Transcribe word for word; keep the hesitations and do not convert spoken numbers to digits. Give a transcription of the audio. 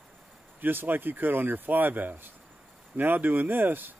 just like you could on your fly vest. Now doing this,